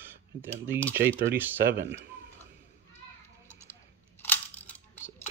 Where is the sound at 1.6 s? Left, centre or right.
Right.